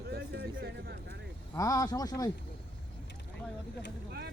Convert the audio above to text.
হ্যাঁ, সমস্যা নাই।